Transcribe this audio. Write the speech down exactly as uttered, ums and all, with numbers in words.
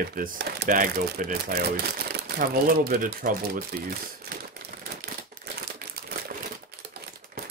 Get this bag open, as I always have a little bit of trouble with these.